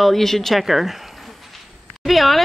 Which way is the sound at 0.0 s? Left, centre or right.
Centre.